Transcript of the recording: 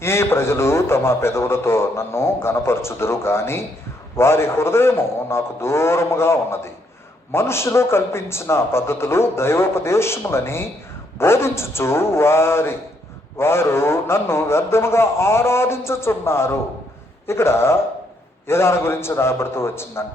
ఈ ప్రజలు తమ పెదవులతో నన్ను ఘనపరచుదురు గాని వారి హృదయము నాకు దూరముగా ఉన్నది. మనుషులు కల్పించిన పద్ధతులు దైవోపదేశములని బోధించుచు వారు నన్ను వ్యర్థముగా ఆరాధించుచున్నారు. ఇక్కడ ఏ దాని గురించి రాయబడుతూ వచ్చిందంటే.